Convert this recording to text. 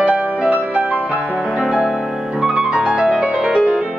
(no speech)